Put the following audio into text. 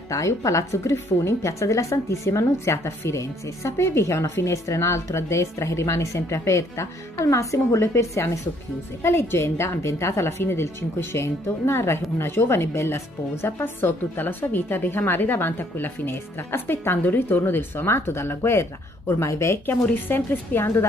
O Palazzo Griffoni in Piazza della Santissima Annunziata a Firenze. Sapevi che ha una finestra in alto a destra che rimane sempre aperta? Al massimo con le persiane socchiuse. La leggenda, ambientata alla fine del Cinquecento, narra che una giovane bella sposa passò tutta la sua vita a ricamare davanti a quella finestra, aspettando il ritorno del suo amato dalla guerra. Ormai vecchia, morì sempre spiando.